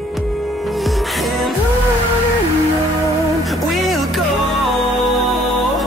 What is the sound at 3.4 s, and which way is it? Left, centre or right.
Music, centre.